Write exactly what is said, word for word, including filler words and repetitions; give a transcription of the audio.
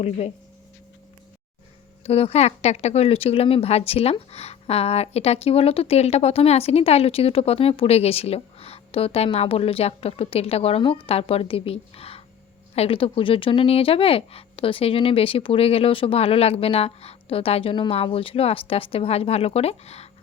বলবে। তো দেখো একটা একটা করে লুচিগুলো আমি ভাজছিলাম। আর এটা কি বলো তো, তেলটা প্রথমে আসেনি, তাই লুচি দুটো প্রথমে পুড়ে গেছিলো। তো তাই মা বললো যে একটু একটু তেলটা গরম হোক তারপর দিবি। আর এগুলো তো পুজোর জন্য নিয়ে যাবে, তো সেই জন্য বেশি পুড়ে গেলেও সব ভালো লাগবে না। তো তাই জন্য মা বলছিলো আস্তে আস্তে ভাজ ভালো করে।